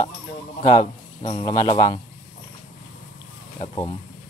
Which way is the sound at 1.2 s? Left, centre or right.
Centre.